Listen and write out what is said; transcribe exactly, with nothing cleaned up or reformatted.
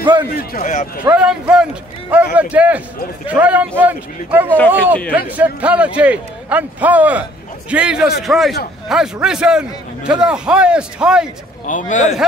Triumphant, triumphant over death, triumphant over all principality and power. Jesus Christ has risen to the highest height. Amen.